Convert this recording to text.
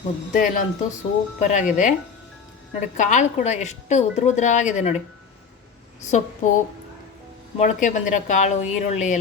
ಮುದ್ದೆ ಎಲ್ಲಂತೂ ಸೂಪರಾಗಿದೆ ನೋಡಿ. ಕಾಳು ಕೂಡ ಎಷ್ಟು ಉದುರುದ್ರಾಗಿದೆ ನೋಡಿ. ಸೊಪ್ಪು, ಮೊಳಕೆ ಬಂದಿರೋ ಕಾಳು, ಈರುಳ್ಳಿ.